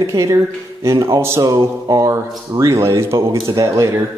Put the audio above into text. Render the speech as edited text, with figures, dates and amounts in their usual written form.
Indicator and also our relays, but we'll get to that later.